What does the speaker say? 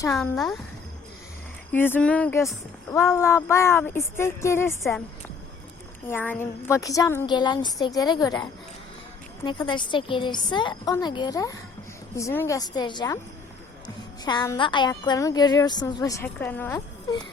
Şu anda yüzümü Vallahi bayağı bir istek gelirse, yani bakacağım gelen isteklere göre, ne kadar istek gelirse ona göre yüzümü göstereceğim. Şu anda ayaklarımı görüyorsunuz, bacaklarımı.